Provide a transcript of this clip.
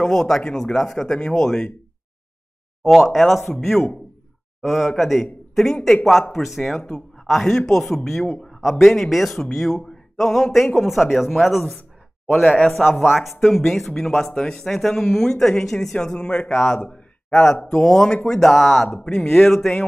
Eu voltar aqui nos gráficos, eu até me enrolei. Ó, ela subiu, cadê? 34%, a Ripple subiu, a BNB subiu. Então não tem como saber, as moedas, olha, essa AVAX também subindo bastante, está entrando muita gente iniciante no mercado. Cara, tome cuidado. Primeiro tem